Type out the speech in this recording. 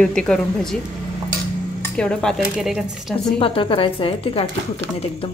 होती करून भजी. केवढं पातळ केले कन्सिस्टन्सी? अजून पातळ करायचं आहे, ते गाठी फुटत नाहीत एकदम.